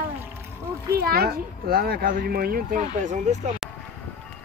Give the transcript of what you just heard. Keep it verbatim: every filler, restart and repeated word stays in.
O que há de... Lá, lá na casa de manhã tem um pezão desse tamanho.